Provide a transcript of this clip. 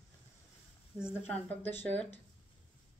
This is the front of the shirt.